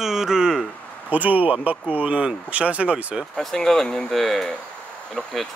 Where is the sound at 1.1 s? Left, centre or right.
Right.